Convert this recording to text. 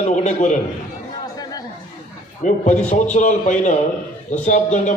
ఒకటే కోరాను, మేము 10 సంవత్సరాల పైన దశాబ్దంగా.